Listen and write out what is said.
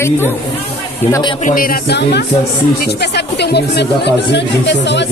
Também a primeira dama. A gente percebe que tem um movimento muito grande de pessoas.